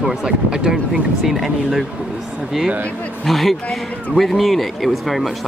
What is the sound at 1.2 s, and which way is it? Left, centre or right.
Speech, centre.